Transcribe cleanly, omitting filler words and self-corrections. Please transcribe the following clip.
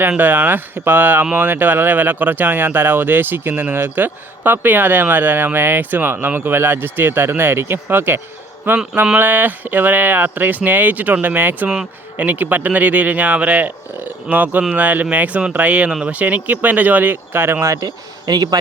രണ്ടുപേരാണ്. ഇപ്പോൾ അമ്മ വന്നിട്ട് വളരെ വില കുറച്ചാണ് ഞാൻ തരാൻ ഉദ്ദേശിക്കുന്നത് നിങ്ങൾക്ക്. പപ്പിയും അതേമാതിരി തന്നെ മാക്സിമം നമുക്ക് വില അഡ്ജസ്റ്റ് ചെയ്ത് തരുന്നതായിരിക്കും. ഓക്കെ, അപ്പം നമ്മളെ ഇവരെ അത്രയും സ്നേഹിച്ചിട്ടുണ്ട്. മാക്സിമം എനിക്ക് പറ്റുന്ന രീതിയിൽ ഞാൻ അവരെ നോക്കുന്നതായാലും മാക്സിമം ട്രൈ ചെയ്യുന്നുണ്ട്. പക്ഷേ എനിക്കിപ്പോൾ എന്റെ ജോലി കാര്യങ്ങളായിട്ട് എനിക്ക്.